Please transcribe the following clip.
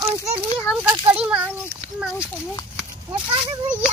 उनसे भी हम ककड़ी मांगते हैं। भैया।